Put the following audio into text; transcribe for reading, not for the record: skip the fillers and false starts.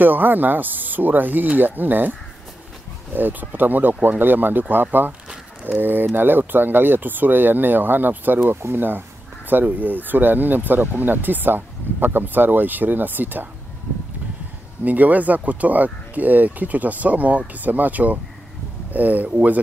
Yohana sura hii ya 4, tutapata muda wa kuangalia maandiko hapa na leo tutaangalia tu sura ya 4 ya Yohana mstari wa 10 sura ya 4 mstari wa 19 mpaka mstari wa 26. Ningeweza kutoa kichwa cha somo kisemacho.